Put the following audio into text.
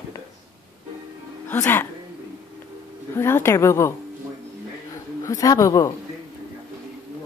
Who's that? Who's out there, Boo Boo? Who's that, Boo Boo?